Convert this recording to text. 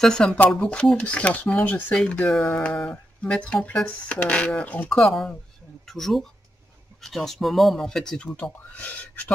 Ça me parle beaucoup parce qu'en ce moment j'essaye de mettre en place encore, hein, toujours. Je dis en ce moment, mais en fait c'est tout le temps. Je